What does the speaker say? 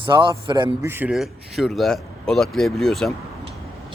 Sağ fren büşürü şurada odaklayabiliyorsam.